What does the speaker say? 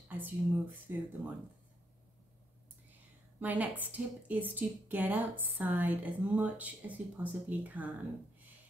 as you move through the month. My next tip is to get outside as much as you possibly can.